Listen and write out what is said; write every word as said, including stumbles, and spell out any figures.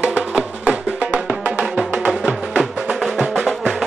(no speech)